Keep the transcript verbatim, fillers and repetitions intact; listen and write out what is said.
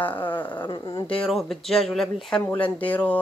نديروه بالدجاج ولا باللحم ولا نديروه.